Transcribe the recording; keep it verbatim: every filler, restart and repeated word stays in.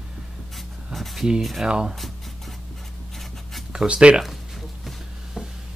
Uh, P L cos theta.